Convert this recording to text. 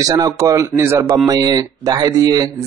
Nicána ókkol nizor bafmaye dahái diyé.